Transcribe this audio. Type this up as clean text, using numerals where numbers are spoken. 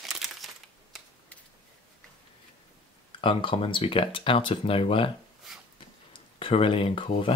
Uncommons we get Out of Nowhere, Corellian Corvette,